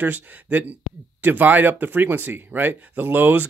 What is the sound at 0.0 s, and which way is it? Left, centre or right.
Speech, right.